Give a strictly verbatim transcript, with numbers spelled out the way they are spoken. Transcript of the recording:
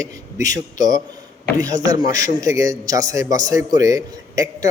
বিষাক্ত দুই হাজার মাশরুম থেকে যাচাই বাছাই করে একটা।